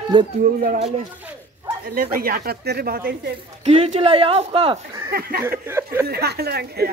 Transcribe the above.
ले तू लगा ले। ले भैया, तेरे बहुत ऐसे। खींच ले आओ का। लाल रंग है।